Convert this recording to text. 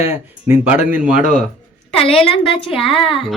ನಿನ್ ಪಾಡಗ್ ನೀನ್ ಮಾಡು. ತಲೆ ಎಲ್ಲ ಬಾಚಿಯಾ?